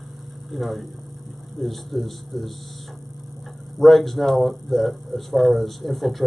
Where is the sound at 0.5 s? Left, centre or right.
Centre.